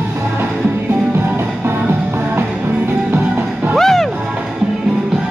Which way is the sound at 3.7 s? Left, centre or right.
Centre.